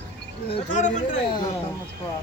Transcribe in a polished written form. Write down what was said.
छोड़।